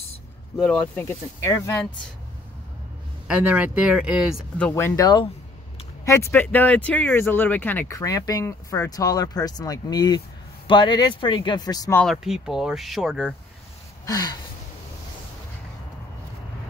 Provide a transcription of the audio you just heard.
Little, I think it's an air vent. And then right there is the window. The interior is a little bit kind of cramping for a taller person like me, but it is pretty good for smaller people or shorter.